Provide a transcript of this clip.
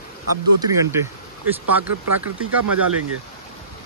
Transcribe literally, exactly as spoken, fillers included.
अब दो तीन घंटे इस प्रकृति का मजा लेंगे।